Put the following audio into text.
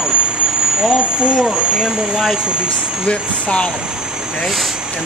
All four amber lights will be lit solid, okay? And